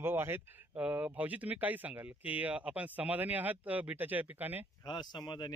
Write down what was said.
भाऊ आहेत. भाऊजी, तुम्ही काय सांगाल की आपण समाधानी आहात बीटाच्या या पिकाने? हा, समाधानी.